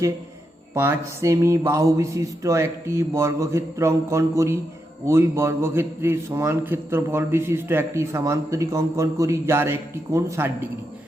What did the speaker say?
5 semi বাহু বিশিষ্ট একটি বর্গক্ষেত্র অঙ্কন করি। ওই বর্গক্ষেত্রে সমান ক্ষেত্রফল বিশিষ্ট একটি সামান্তরিক অঙ্কন করি, যার একটি কোণ 60 ডিগ্রি।